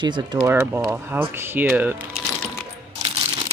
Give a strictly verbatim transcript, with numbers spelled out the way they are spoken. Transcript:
She's adorable. How cute.